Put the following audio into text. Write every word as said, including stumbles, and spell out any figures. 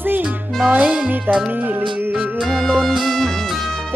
สิน้อยมีแต่นี่เหลือล้น